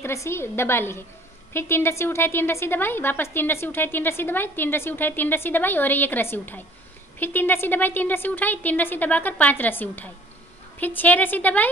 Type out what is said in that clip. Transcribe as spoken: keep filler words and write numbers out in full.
रस्सी दबा ली है। फिर तीन रस्सी उठाई, तीन रस्सी दबाई, वापस तीन रस्सी उठाई, तीन रस्सी दबाई, तीन रस्सी उठाई, तीन रस्सी दबाई और एक रस्सी उठाई। फिर तीन रस्सी दबाई, तीन रस्सी उठाई, तीन रस्सी दबाकर पांच रस्सी उठाई, फिर छह रस्सी दबाई।